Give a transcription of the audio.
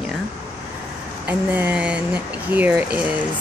And then here is